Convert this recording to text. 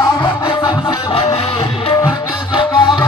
सबसे भले। करके।